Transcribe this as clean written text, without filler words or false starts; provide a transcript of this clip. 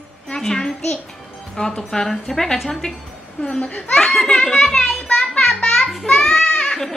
Nggak cantik. Kalau tukar, siapa yang nggak cantik? Mama. Ah, mama dari bapak, bapak.